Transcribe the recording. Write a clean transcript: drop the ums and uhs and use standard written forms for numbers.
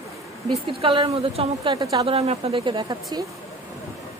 Biscuit কালারের মধ্যে চমৎকার একটা চাদর আমি আপনাদেরকে দেখাচ্ছি।